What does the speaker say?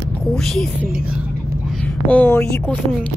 꽃이 있습니다. 이 꽃은.